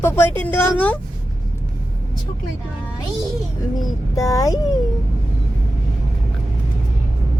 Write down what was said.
ഇപ്പൊ പോയിട്ട് എന്ത് വാങ്ങും? മിഠായി.